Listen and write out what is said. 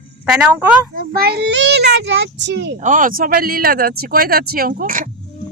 তাই না অঙ্ক? সবাই লীলা যাচ্ছি। ও, সবাই লীলা যাচ্ছি। কই যাচ্ছি অঙ্ক?